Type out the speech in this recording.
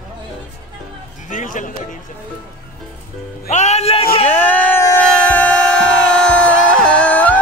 ढील चलने दो, ढील चलने।